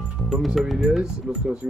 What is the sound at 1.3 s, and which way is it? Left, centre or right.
Speech, right.